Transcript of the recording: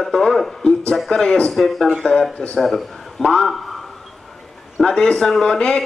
ఈ చక్కెర ఎస్టేట్లను తయారు చేశారు. నా దేశంలోనే.